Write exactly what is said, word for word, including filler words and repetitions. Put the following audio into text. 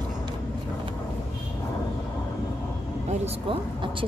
और इसको अच्छे।